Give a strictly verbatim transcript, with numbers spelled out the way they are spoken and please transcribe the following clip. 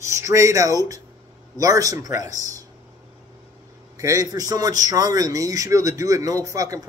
Straight out Larsen press. Okay, if you're so much stronger than me, you should be able to do it no fucking problem.